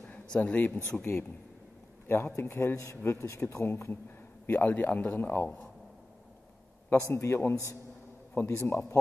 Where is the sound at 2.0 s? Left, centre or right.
Left.